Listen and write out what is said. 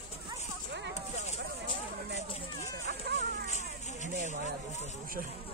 Nema Meduza duše.